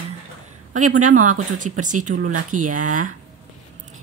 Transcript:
Oke Bunda, mau aku cuci bersih dulu lagi ya.